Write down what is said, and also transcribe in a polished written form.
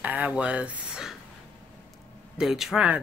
They tried.